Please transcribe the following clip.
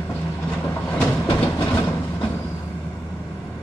(no speech)